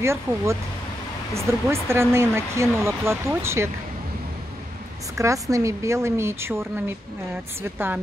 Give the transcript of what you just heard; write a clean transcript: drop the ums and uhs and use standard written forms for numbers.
Сверху вот с другой стороны накинула платочек с красными, белыми и черными цветами.